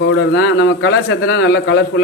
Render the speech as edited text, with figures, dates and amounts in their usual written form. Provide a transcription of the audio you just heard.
Powder தான். நம்ம colour சேர்த்தனா நல்லா கலர்ஃபுல்லாக.